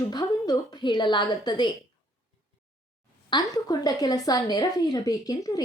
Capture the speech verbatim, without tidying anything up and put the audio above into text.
ಶುಭವೆಂದು ಹೇಳಲಾಗುತ್ತದೆ. ಅಂದುಕೊಂಡ ಕೆಲಸ ನೆರವೇರಬೇಕೆಂದರೆ.